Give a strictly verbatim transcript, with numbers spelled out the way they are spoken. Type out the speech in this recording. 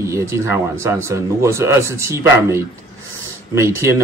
也经常往上升。如果是二十七磅每每天的。